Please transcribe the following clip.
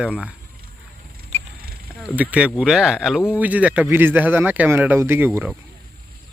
না, ওদিক থেকে ঘুরে এলো, ওই যে একটা ব্রিজ দেখা যায় না, ক্যামেরাটা ওদিকে ঘুরাও।